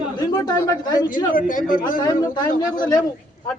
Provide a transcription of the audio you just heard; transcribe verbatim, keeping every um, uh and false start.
దీని కూడా టైం పట్టి టైం ఇచ్చినాం. ఆ టైం టైం లేకుండా లేము. ఆ.